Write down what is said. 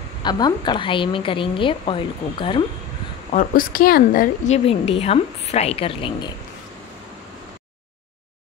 अब हम कढ़ाई में करेंगे ऑयल को गर्म और उसके अंदर ये भिंडी हम फ्राई कर लेंगे।